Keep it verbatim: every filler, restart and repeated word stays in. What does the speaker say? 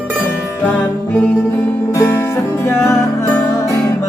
สงกรานต์นี้ สัญญาอายมา